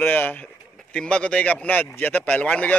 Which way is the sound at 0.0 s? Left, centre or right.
Left.